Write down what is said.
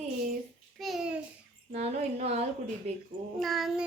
ನಾನು ಇನ್ನೂ ಹಾಲು ಕುಡಿಬೇಕು. ನಾನು.